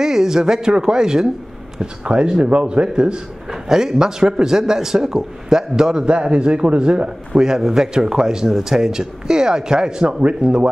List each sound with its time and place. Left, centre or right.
0.0 s a man's voice: centre
2.0 s a man's voice: right
3.4 s a man's voice: centre
6.0 s a man's voice: right
7.4 s a man's voice: centre